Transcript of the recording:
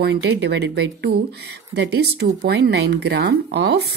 0.8 divided by 2, that is 2.9 gram of